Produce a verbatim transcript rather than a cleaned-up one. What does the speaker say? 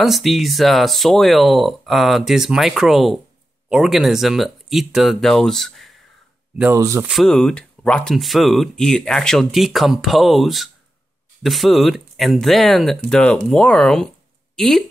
Once these uh, soil, uh, this microorganism eat the, those those food, rotten food, it actually decompose the food, and then the worm eat.